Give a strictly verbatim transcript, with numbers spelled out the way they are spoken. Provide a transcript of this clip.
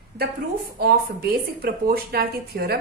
The proof of basic proportionality theorem.